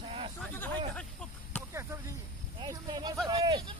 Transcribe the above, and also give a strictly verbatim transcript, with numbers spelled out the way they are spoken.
オッケー、それでいい。ナイスナイス。